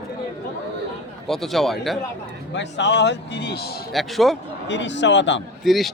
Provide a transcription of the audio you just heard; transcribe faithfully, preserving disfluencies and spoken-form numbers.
কত চাওয়া এটা? ভাই, চাওয়া হয় তিরিশ। একশো তিরিশ চাওয়া দাম। তিরিশ।